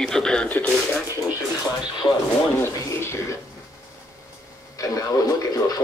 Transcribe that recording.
Be prepared to take action should flash flood warnings be issued. And now a look at your